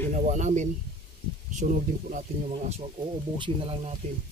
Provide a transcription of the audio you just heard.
Ginawa namin, sunog din po natin yung mga aswang. Uubusin na lang natin.